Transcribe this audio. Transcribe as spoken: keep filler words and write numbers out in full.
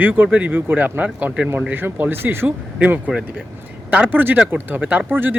Review করবে, review করে আপনার content monetization policy issue remove করে দিবে। তারপর যেটা করতে হবে, তারপর যদি